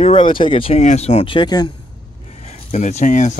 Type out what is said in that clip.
You'd rather take a chance on chicken than a chance